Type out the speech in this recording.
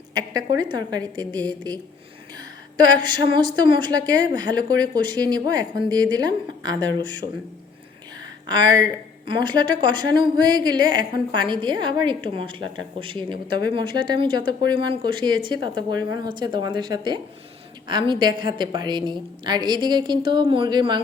একটা করে তরকারিতে দিয়ে দিই। তো এক সমস্ত মশলাকে ভালো করে কষিয়ে নিব। এখন দিয়ে দিলাম আদা রসুন। আর মশলাটা কষানো হয়ে গেলে এখন পানি দিয়ে আবার একটু মশলাটা কষিয়ে নেব। তবে মশলাটা আমি যত পরিমাণ কষিয়েছি তত পরিমাণ হচ্ছে তোমাদের সাথে আমি দেখাতে পারিনি। আর এইদিকে কিন্তু মুরগির মাংস।